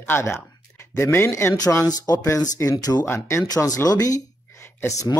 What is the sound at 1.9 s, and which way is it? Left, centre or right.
Speech, left.